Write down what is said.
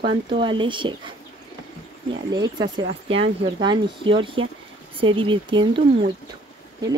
Enquanto Ale chega. E Alexa, Sebastián, Giordani, Georgia se divirtiendo muito.